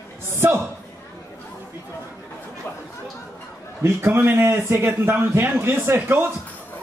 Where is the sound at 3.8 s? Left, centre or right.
Right.